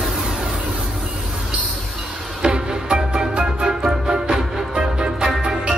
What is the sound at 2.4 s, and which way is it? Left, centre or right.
Music, right.